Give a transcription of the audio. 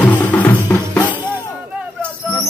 ନାମେ ବ୍ରତ।